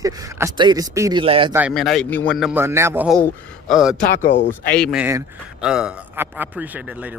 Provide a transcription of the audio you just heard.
I stayed at Speedy last night, man. I ate me one of them Navajo tacos. Hey, man, I appreciate that lady.